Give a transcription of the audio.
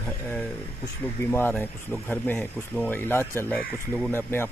कुछ लोग बीमार हैं, कुछ लोग घर में हैं, कुछ लोगों का इलाज चल रहा है, कुछ लोगों ने अपने आप।